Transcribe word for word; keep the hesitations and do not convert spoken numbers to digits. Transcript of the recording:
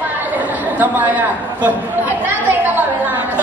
ทำไมอ่ะ เห็นหน้าตัวเองตลอดเวลา